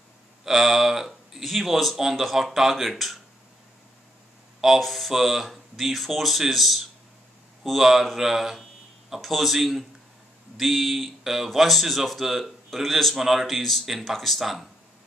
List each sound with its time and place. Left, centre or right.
0.5 s speech: centre
4.6 s speech: centre